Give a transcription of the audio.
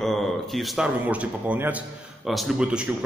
Киевстар вы можете пополнять с любой точки Украины.